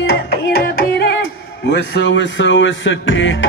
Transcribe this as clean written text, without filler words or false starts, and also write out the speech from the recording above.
Whistle, whistle, whistle.